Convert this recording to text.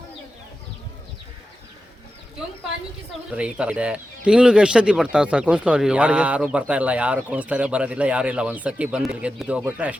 ಈ ಥರ ಇದೆ. ತಿಂಗ್ಳಿಗೆ ಎಷ್ಟು ಸತಿ ಬರ್ತಾರೆ ಸರ್ ಕೌನ್ಸಿಲರ್ ವಾರ್ಡ್ಗೆ? ಯಾರು ಬರ್ತಾ ಇಲ್ಲ, ಯಾರು ಕೌನ್ಸಿಲರ್ ಬರೋದಿಲ್ಲ, ಯಾರು ಇಲ್ಲ. ಒಂದ್ಸತಿ ಬಂದು ಇಲ್ಲಿ ಗೆದ್ದು ಹೋಗ್ಬಿಟ್ರೆ.